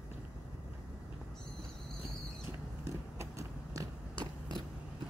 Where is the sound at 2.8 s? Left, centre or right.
Right.